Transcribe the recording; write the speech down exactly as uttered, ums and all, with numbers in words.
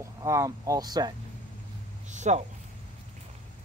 Um, all set. So.